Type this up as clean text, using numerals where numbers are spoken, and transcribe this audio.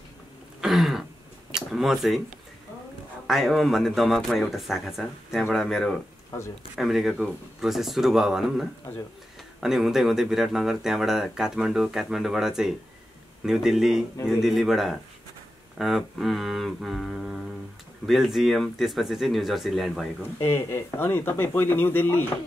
म चाहिँ आइओएम भन्ने दमकमा एउटा शाखा छ, त्यहाँबाट मेरो अमेरिकाको प्रोसेस सुरु भयो भनौँ न। अनि हुँदै हुँदै विराटनगर, त्यहाँबाट काठमाडौँ, काठमाडौँबाट चाहिँ न्यु दिल्ली, न्यु दिल्लीबाट बेल्जियम, त्यसपछि चाहिँ new Jersey land भएको। ए, अनि तपाईँ पहिले न्यु दिल्ली।